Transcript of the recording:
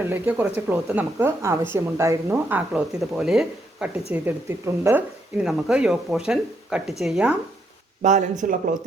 ലേക്ക് കുറച്ച് ക്ലോത്ത് നമുക്ക് ആവശ്യമുണ്ടായിരുന്നു. ആ ക്ലോത്ത് ഇതുപോലെ കട്ട് ചെയ്തെടുത്തിട്ടുണ്ട്. ഇനി നമുക്ക് yoke portion cut ചെയ്യാം. ബാലൻസുള്ള ക്ലോത്ത്.